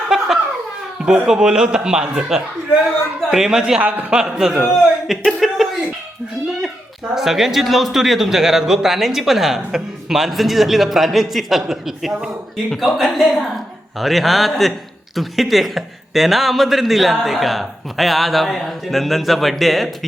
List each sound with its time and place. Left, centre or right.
0.1 s a sound: centre
1.0 s speech: centre
3.8 s a man's voice: right
4.1 s a man's voice: centre
5.2 s a sound: centre
7.1 s a man's voice: centre